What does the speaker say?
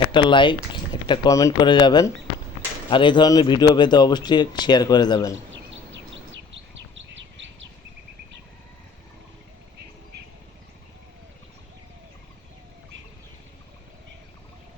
একটা লাইক, একটা কমেন্ট করে যাবেন। আর এই ধরনের ভিডিও পেতে অবশ্যই শেয়ার করে যাবেন।